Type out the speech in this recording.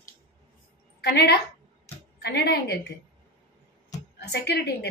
Canada? Canada எங்க இருக்கு? Security எங்க?